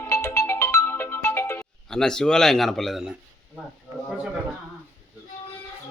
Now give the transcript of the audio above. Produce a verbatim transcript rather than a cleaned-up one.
అన్న, శివాలయం కనపడలేదన్న.